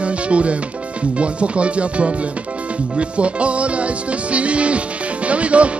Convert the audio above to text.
And show them. Do one for culture problem. Do it for all eyes to see. Here we go.